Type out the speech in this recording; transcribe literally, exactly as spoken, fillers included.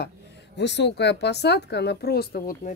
Высокая посадка, она просто вот на